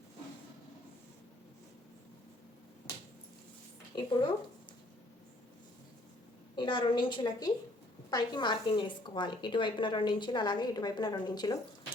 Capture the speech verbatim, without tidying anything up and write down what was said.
ఇప్పుడు ఇలా రెండించులకి పైకి మార్కింగ్ చేసుకోవాలి. ఇటువైపున రెండించులు, అలాగే ఇటువైపున రెండించులు.